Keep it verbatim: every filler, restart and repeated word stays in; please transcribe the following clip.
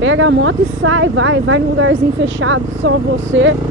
Pega a moto e sai, vai, vai num lugarzinho fechado, só você.